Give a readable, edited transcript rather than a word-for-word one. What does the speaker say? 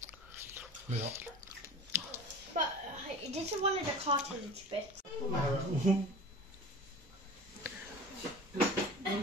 But this is one of the cartilage bits.